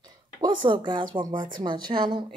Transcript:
What's up, guys? Welcome back to my channel.